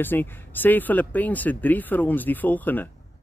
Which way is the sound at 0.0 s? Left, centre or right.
Centre.